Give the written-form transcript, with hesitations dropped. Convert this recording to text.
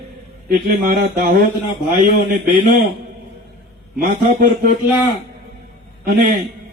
એટલે મારા દાહોદના ભાઈઓ અને બહેનો માથા પર પોટલા અને